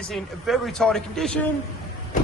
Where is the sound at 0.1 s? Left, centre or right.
Centre.